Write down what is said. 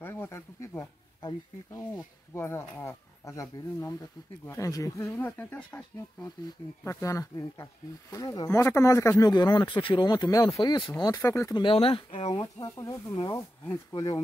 E botaram Tupiguá. Aí fica as abelhas, o nome da Tupiguá. Entendi. Inclusive nós temos até as caixinhas prontas aí que a gente Bacana. Vende caixinha, ficou legal. Mostra pra nós aquelas melgueironas que o senhor tirou ontem o mel, não foi isso? Ontem foi a colheita do mel, né? É, ontem foi a colheita do mel. A gente colheu o